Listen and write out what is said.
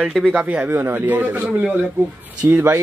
Quality भी काफी heavy होने वाली है, ये ये दोनों कलर मिलने वाले आपको। चीज भाई।